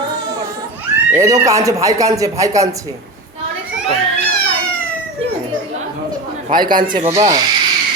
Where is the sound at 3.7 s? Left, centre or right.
Centre.